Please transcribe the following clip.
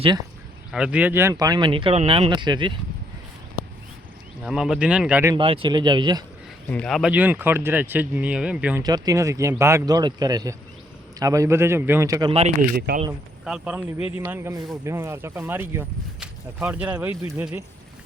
છે. અડધી હજી ને પાણીમાં નીકળવાનું નામ નથી લેતી. આમાં બધી ને ગાડીને બહાર છે લઈ જાવી છે, કેમ કે આ બાજુ ને ખડ જરાય છે જ નહીં. હવે ભેહું ચરતી નથી ક્યાંય, ભાગ દોડ જ કરે છે. આ બાજુ બધે જો ભેહું ચક્કર મારી ગઈ છે. કાલ પરમની 2 દી માન ગમે કોઈ ભેહું ચક્કર મારી ગયો, ખડ જરાય વહીધું જ નથી.